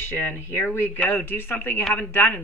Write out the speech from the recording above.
Here we go. Do something you haven't done in